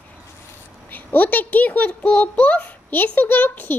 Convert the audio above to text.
У таких вот клопов есть уголки.